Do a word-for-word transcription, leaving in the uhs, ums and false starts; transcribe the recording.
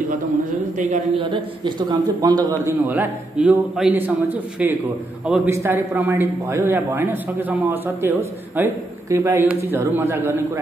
खतम हुन सक्छ। त्यही कारणले गर्दा यस्तो काम चाहिँ बन्द गरिदिनु होला। यो अहिलेसम्म चाहिँ फेक हो। अब बिस्तारै प्रमाणित भयो या भएन, सकेसम्म असत्य होस् है। कृपया यो चिजहरू मजाक गर्ने कुरा।